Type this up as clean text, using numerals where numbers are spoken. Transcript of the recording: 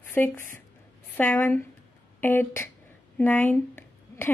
6, 7, 8, 9, 10.